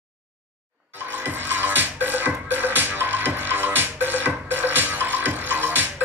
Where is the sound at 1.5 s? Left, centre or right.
Right.